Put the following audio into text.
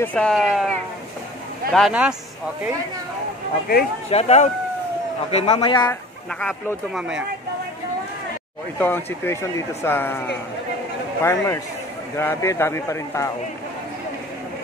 Sa Danas, okay? Okay, shout out. Okay, mamaya, naka-upload to mamaya. So, ito ang situation dito sa farmers. Grabe, dami pa rin tao.